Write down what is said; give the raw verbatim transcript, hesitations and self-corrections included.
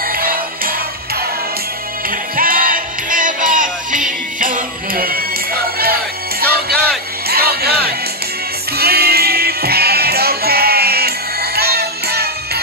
Good times never seem so good. So good, so good, so good. Sweet Pete O'Kane.